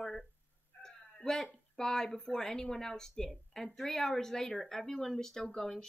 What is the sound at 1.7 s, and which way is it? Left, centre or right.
Speech, centre.